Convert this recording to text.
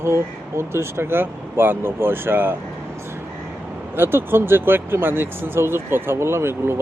29 টাকা 52 পয়সা। এতক্ষণ যে কয়েকটি মানি এক্সচেঞ্জ হাউসের কথা বললাম, এগুলো।